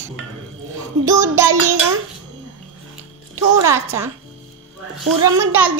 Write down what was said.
दूध डालिएगा थोड़ा सा, पूरा मत डाल।